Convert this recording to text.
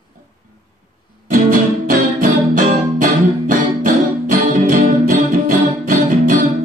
(no speech)